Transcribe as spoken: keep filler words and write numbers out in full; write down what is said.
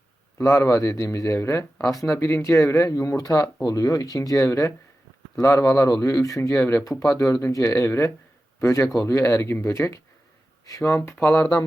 Larva dediğimiz evre. Aslında birinci evre yumurta oluyor. İkinci evre larvalar oluyor. Üçüncü evre pupa. Dördüncü evre böcek oluyor. Ergin böcek. Şu an pupalardan